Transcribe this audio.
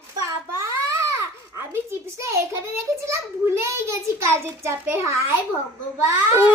বাবা, আমি চিপসটা এখানে রেখেছিলাম, ভুলেই গেছি কাজের চাপে। হায় ভগবান।